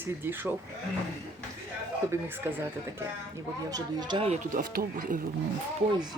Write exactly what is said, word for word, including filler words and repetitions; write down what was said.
Світ дійшов. Хто би міг сказати таке? І от я вже доїжджаю, я тут автобус, в поїзді.